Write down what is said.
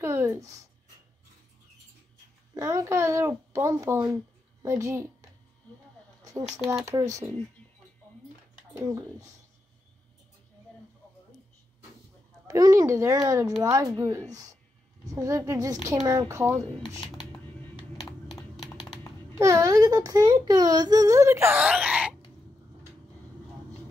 Goose. Now I got a little bump on my Jeep. Thanks to that person. Goose. People need to learn how to drive, Goose. Seems like they just came out of college. Oh, look at the plant goose.